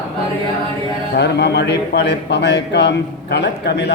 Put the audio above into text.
தர்மமழிப்பளிப்பமைக்கம் கலக்கமில.